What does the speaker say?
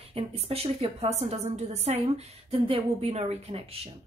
And especially if your person doesn't do the same, then there will be no reconnection.